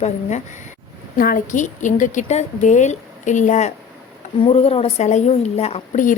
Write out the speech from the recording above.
பாருங்கள். நாளைக்கு எங்ககிட்ட வேல் இல்லை, முருகரோட சிலையும் இல்லை, அப்படி.